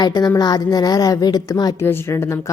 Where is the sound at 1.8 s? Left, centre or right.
Left.